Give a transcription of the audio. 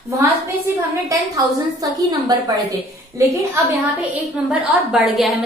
वहां पे सिर्फ हमने 10,000 तक ही नंबर पढ़े थे, लेकिन अब यहाँ पे एक नंबर और बढ़ गया है।